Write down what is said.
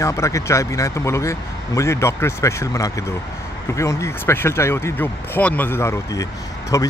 यहाँ पर आके चाय पीना है तो बोलोगे मुझे डॉक्टर स्पेशल बना के दो, क्योंकि उनकी एक स्पेशल चाय होती है जो बहुत मज़ेदार होती है। तो अभी।